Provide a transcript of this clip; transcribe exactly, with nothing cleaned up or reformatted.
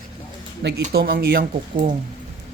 Nag-itom ang iyang kuko.